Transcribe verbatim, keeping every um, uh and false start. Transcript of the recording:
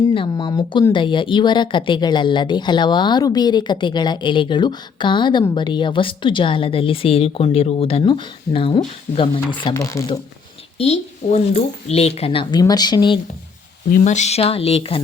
ಚಿನ್ನಮ್ಮ, ಮುಕುಂದಯ್ಯ ಇವರ ಕತೆಗಳಲ್ಲದೆ ಹಲವಾರು ಬೇರೆ ಕತೆಗಳ ಎಳೆಗಳು ಕಾದಂಬರಿಯ ವಸ್ತುಜಾಲದಲ್ಲಿ ಸೇರಿಕೊಂಡಿರುವುದನ್ನು ನಾವು ಗಮನಿಸಬಹುದು. ಈ ಒಂದು ಲೇಖನ ವಿಮರ್ಶನೆ ವಿಮರ್ಶಾ ಲೇಖನ.